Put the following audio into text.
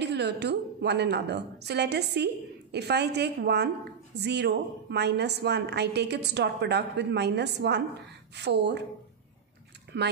To one another. So let us see, if I take 1, 0, minus 1, I take its dot product with minus 1, 4,